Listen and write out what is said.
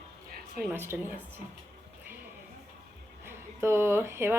ওই মাছটা নিয়ে এসেছি। তো এবার।